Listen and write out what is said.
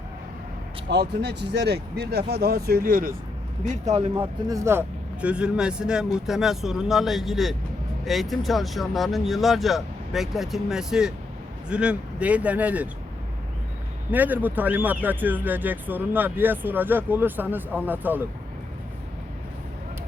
Altını çizerek bir defa daha söylüyoruz. Bir talimatınızla çözülmesine muhtemel sorunlarla ilgili eğitim çalışanlarının yıllarca bekletilmesi zulüm değil de nedir? Nedir bu talimatla çözülecek sorunlar diye soracak olursanız anlatalım.